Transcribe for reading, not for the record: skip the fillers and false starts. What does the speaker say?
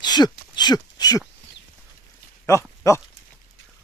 Shoo, shoo, shoo. Ya, ya.